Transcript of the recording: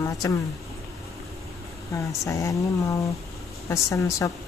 Macam. Nah, saya ini mau pesan sop.